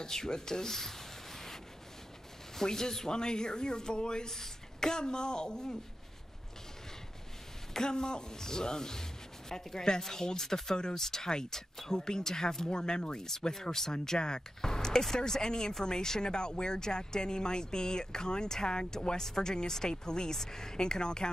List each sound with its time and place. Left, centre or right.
0.0 s speech: left
2.5 s speech: centre
4.3 s speech: centre
7.7 s speech: left